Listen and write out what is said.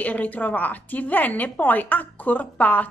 Ritrovati, venne poi accorpato.